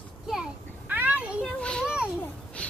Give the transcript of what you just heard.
Yes.